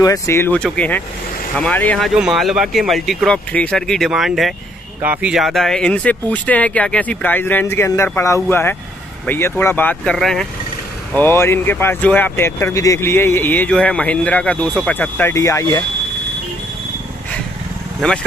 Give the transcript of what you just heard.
जो है सेल हो चुके हैं। हमारे यहाँ जो मालवा के मल्टीक्रॉप थ्रेसर की डिमांड है काफ़ी ज़्यादा है। इनसे पूछते हैं क्या कैसी प्राइस रेंज के अंदर पड़ा हुआ है। भैया थोड़ा बात कर रहे हैं। और इनके पास जो है आप ट्रैक्टर भी देख लिए, ये जो है महिंद्रा का 275 DI है। नमस्कार।